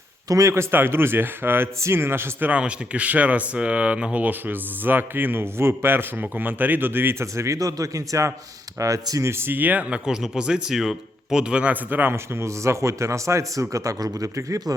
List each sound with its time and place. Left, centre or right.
0.3 s speech: right
0.5 s a man's voice: right
2.5 s a man's voice: centre; by 9.3 s right
9.3 s a man's voice: right
9.9 s speech: centre
11.7 s a man's voice: right
12.1 s a man's voice: right